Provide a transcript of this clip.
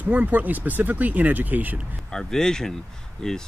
More importantly, specifically in education. Our vision is